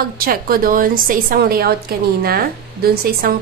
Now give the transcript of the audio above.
Pag-check ko doon sa isang layout kanina, doon sa isang